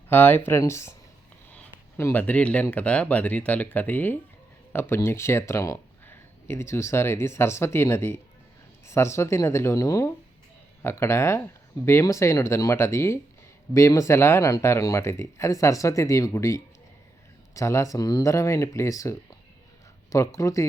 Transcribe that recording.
Hi friends, నేను బద్రీ వెళ్ళాను కదా, బద్రీ తాలూకా అది ఆ పుణ్యక్షేత్రము. ఇది చూసారా, ఇది సరస్వతీ నది. సరస్వతీ నదిలోనూ అక్కడ భీమసేనుడిది అనమాట. అది భీమశిల అని అంటారనమాట. ఇది అది సరస్వతీదేవి గుడి. చాలా సుందరమైన ప్లేసు. ప్రకృతి.